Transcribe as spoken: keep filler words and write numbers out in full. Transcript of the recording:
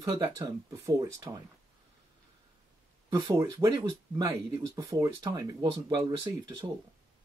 Heard that term, before its time. Before it's, when it was made, it was before its time. It wasn't well received at all.